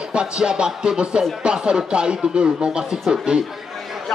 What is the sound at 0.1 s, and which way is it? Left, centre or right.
Music, right.